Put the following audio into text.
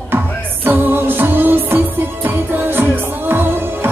100 jours, si c'était un jour sans.